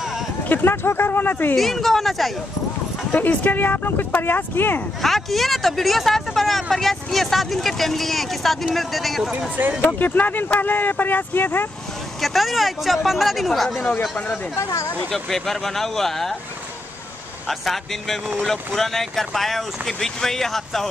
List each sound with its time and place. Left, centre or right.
0.5 s speech: left
1.6 s speech: centre
3.1 s speech: left
5.0 s speech: centre
9.3 s speech: right
9.9 s speech: left
12.2 s speech: centre
15.0 s speech: centre
17.5 s speech: centre